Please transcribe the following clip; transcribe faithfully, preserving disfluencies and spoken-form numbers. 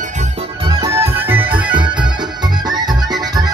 (no speech)